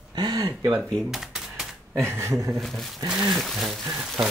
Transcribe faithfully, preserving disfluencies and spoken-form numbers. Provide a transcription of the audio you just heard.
Cái bàn phím. Thôi.